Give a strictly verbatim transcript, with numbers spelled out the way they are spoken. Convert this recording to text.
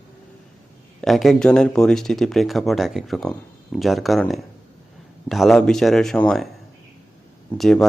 এক একজনের পরিস্থিতি প্রেক্ষাপট এক এক রকম, যার কারণে ঢালাও বিচারের সময় যে বা।